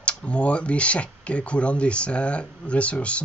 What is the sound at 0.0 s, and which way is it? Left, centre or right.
Speech, left.